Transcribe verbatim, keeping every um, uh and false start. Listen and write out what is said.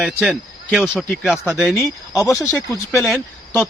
হয়েছেন, কেউ সঠিক রাস্তা দেয়নি। অবশেষে খুঁজ পেলেন।